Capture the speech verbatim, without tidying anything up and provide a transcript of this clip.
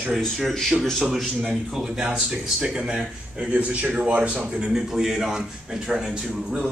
Sugar solution, then you cool it down, stick a stick in there, and it gives the sugar water something to nucleate on and turn into really